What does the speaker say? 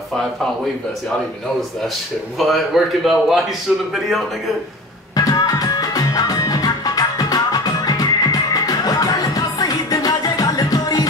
5 pound weight vest. Y'all didn't even notice that shit. What? Working out while you shoot a video, nigga?